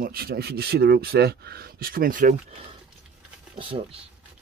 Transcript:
Much. If you just see the roots there, just coming through. So it's